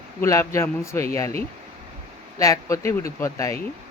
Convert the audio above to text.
గులాబ్ జామున్స్ వేయాలి, లేకపోతే విడిపోతాయి.